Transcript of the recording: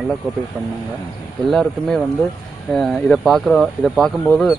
நல்லா கோஆப்ரேட் பண்ணாங்க. எல்லாருக்குமே வந்து இதை பார்க்கும்போது.